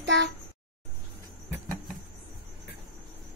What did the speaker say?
Ta.